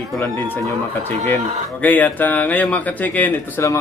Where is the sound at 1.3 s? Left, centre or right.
Left.